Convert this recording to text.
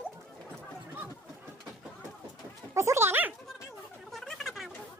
वो सूख गया ना।